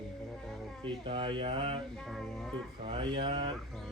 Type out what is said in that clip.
Hitāya. Hitāya. Sukhāya. Sukhāya.